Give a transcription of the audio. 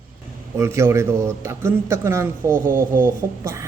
올겨울에도 따끈따끈한 호호호 호빵.